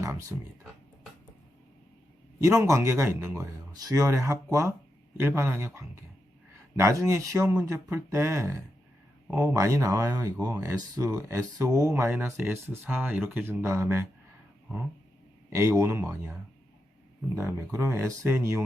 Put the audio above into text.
남습니다. 이런 관계가 있는 거예요. 수열의 합과 일반항의 관계. 나중에 시험 문제 풀 때 많이 나와요. 이거 S5-S4 이렇게 준 다음에 A5는 뭐냐? 그 다음에 그럼 SN.